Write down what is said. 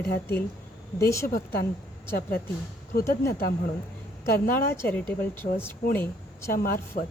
लढ्यातील देशभक्तांच्या प्रती कृतज्ञता म्हणून कर्नाळा चॅरिटेबल ट्रस्ट पुणेच्या मार्फत.